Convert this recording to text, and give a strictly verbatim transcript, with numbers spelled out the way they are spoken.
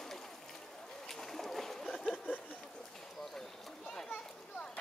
はい。